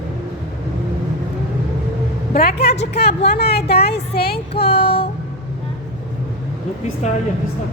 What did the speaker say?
Bırak acık ablan Ayda Senko. Bu pista ya pista.